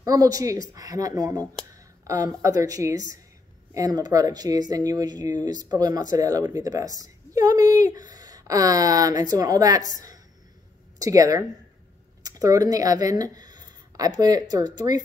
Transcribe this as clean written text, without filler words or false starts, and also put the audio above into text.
Normal cheese, not normal, other cheese, animal product cheese, then you would use probably mozzarella would be the best. Yummy! And so when all that's together, throw it in the oven. I put it through three.